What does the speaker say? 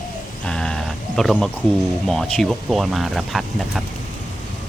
บรมครูหมอชีวกโกมารภัจจ์นะครับ